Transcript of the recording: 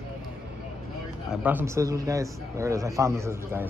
I brought some scissors, guys. There it is. I found the scissors, guys.